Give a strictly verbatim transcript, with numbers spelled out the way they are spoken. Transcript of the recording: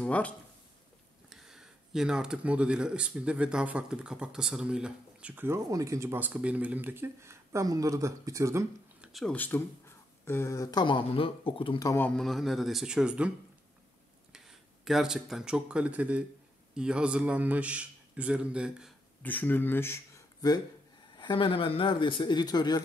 Var. Yeni artık Moda Dili isminde ve daha farklı bir kapak tasarımıyla çıkıyor. on ikinci baskı benim elimdeki. Ben bunları da bitirdim. Çalıştım. Ee, tamamını okudum. Tamamını neredeyse çözdüm. Gerçekten çok kaliteli, iyi hazırlanmış, üzerinde düşünülmüş ve hemen hemen neredeyse editoryal.